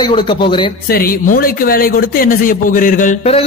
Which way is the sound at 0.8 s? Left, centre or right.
Left.